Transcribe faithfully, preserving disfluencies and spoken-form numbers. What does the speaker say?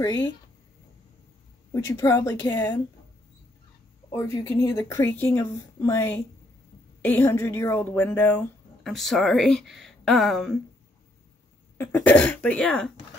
Tree, which you probably can, or if you can hear the creaking of my eight hundred year old window, I'm sorry. Um, but yeah.